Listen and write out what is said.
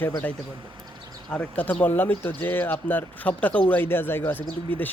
পাঠাইতে পারবেন। আর এক কথা বললামই তো যে আপনার সব টাকা উড়াই দেওয়ার জায়গা আছে, কিন্তু বিদেশে।